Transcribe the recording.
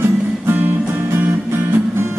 (no speech)